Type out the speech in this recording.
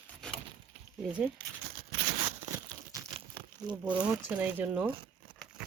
এই যে বড় হচ্ছে না, এই জন্য।